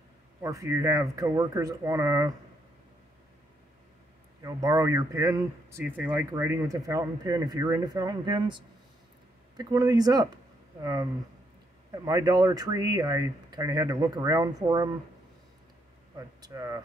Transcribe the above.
Or if you have coworkers that want to, borrow your pen, see if they like writing with a fountain pen. If you're into fountain pens, pick one of these up. At my Dollar Tree, I kind of had to look around for them, but